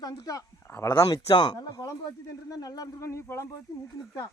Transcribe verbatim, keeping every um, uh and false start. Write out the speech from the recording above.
தந்துட்டான். அவ்வளோதான் மிச்சம். நல்லா குழம்பு வச்சு தின்றுருந்தா நல்லா இருந்திருக்கும். நீ குழம்பு வச்சு நீ தின்னுட்டான்.